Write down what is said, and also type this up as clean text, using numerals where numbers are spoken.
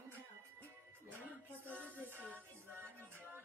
Yayın patates.